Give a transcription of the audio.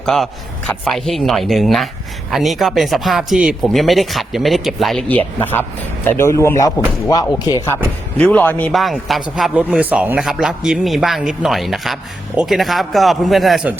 ก็ขัดไฟให้อีกหน่อยหนึ่งนะ อันนี้ก็เป็นสภาพที่ผมยังไม่ได้ขัดยังไม่ได้เก็บรายละเอียดนะครับ แต่โดยรวมแล้วผมถือว่าโอเคครับริ้วรอยมีบ้างตามสภาพรถมือสองนะครับลักยิ้มมีบ้างนิดหน่อยนะครับ โอเคนะครับ ก็เพื่อนๆท่านใดสน